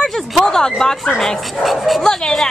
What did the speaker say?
Gorgeous bulldog boxer mix. Look at that.